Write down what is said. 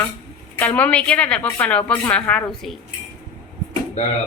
કાલ મમ્મી કહેતા હતા પપ્પાના પગમાં સારું છે. દાળ.